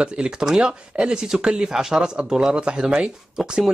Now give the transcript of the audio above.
الإلكترونية التي تكلف عشرات الدولارات. لاحظوا معي، أقسم.